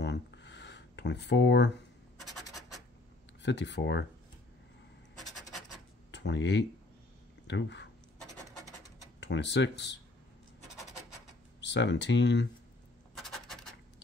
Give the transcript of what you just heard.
1, 24, 54, 28, oof, 26, 17,